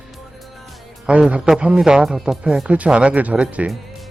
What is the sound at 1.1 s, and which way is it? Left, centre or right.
Speech, right.